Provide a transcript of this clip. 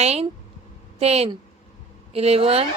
9, 10, 11.